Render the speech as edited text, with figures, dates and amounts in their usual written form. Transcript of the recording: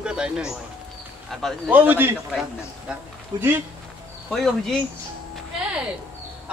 তাই নয়। আর বাদে ও বুঝি। বুঝি? কই গো বুঝি? হ্যাঁ।